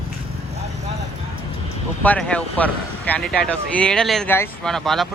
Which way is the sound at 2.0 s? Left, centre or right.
Centre.